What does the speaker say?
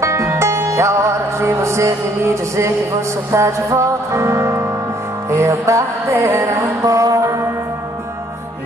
É a hora de você vir me dizer que você tá de volta e bater a porta.